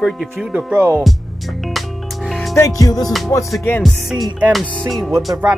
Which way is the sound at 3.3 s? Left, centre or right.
Left.